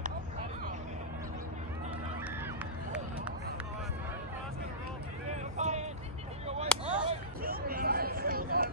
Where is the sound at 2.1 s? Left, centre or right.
Centre.